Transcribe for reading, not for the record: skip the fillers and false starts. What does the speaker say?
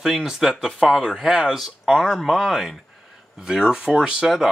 Things that the Father has are mine. Therefore said